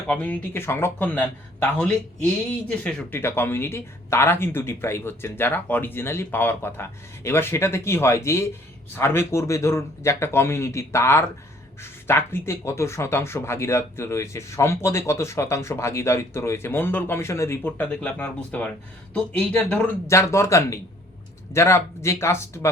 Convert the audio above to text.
কমিউনিটিকে সংরক্ষণ দেন, তাহলে এই যে 66টা কমিউনিটি, তারা কিন্তু ডিপ্রাইভ হচ্ছেন যারা অরিজিনালি পাওয়ার কথা। এবার সেটাতে কি হয় যে সার্ভে করবে ধরুন যে একটা কমিউনিটি, তার চাকরিতে কত শতাংশ ভাগিদারিত্ব রয়েছে, সম্পদে কত শতাংশ ভাগিদারিত্ব রয়েছে, মন্ডল কমিশনের রিপোর্টটা দেখলে আপনারা বুঝতে পারেন। তো এইটার ধরুন যার দরকার নেই, যারা যে কাস্ট বা